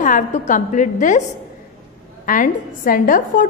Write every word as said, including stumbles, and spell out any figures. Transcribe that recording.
Have to complete this and send a photo.